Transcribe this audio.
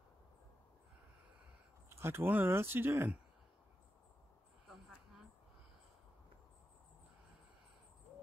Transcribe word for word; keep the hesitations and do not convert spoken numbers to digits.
What on earth's he doing? Gone back now.